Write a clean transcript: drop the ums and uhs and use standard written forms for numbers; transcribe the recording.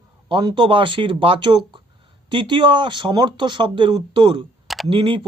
অন্তবাসীর বাচক। তৃতীয় সমর্থ শব্দের উত্তর নিনি।